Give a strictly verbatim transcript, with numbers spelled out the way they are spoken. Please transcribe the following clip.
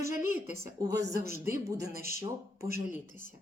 Жалієтеся, у вас завжди буде на що пожалітися.